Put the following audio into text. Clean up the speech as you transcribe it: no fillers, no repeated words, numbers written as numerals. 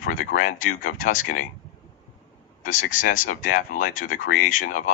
For the Grand Duke of Tuscany. The success of Daphne led to the creation of